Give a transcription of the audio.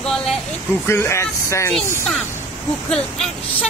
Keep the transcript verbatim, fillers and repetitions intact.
Goleki Google AdSense. Cinta Google AdSense.